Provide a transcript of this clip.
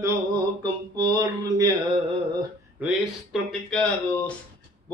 Conforme a nuestros pecados.